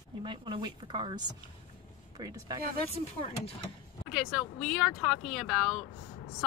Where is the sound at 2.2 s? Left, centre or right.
Centre.